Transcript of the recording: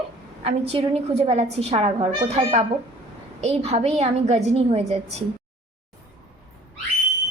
আমি চিরুনি খুঁজে বেড়াচ্ছি সারা ঘর, কোথায় পাবো? এইভাবেই আমি গজনি হয়ে যাচ্ছি।